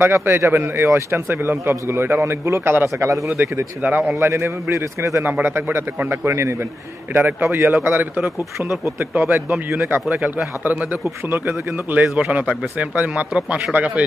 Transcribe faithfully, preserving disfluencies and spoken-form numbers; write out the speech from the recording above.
টাকা পেয়ে যাবেন এই western semi long টপসগুলো। এটার অনেকগুলো কালার আছে, কালারগুলো দেখে দিচ্ছি। যারা অনলাইনে নেবেন ভিডিওর স্ক্রিনে যে নাম্বারটা থাকবে এটাতে কন্ট্যাক্ট করে নিয়ে নেবেন। এটার একটা হবে ইয়েলো কালারের ভিতরে খুব সুন্দর, প্রত্যেকটা হবে একদম ইউনিক। আপুরা খেয়াল করে হাতের মধ্যে খুব সুন্দর করে কিন্তু লেস বসানো থাকবে। সেম প্রাইস মাত্র পাঁচশো টাকা পেয়ে।